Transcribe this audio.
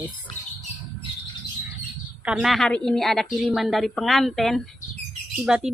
Karena hari ini ada kiriman dari pengantin, tiba-tiba.